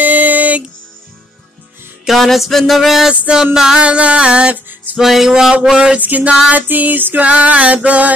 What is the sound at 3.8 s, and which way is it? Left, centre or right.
Music, right.